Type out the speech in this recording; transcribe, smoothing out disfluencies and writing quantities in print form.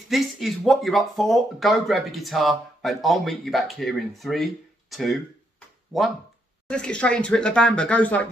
This is what you're up for. Go grab your guitar and I'll meet you back here in 3, 2, 1. Let's get straight into it. La Bamba goes like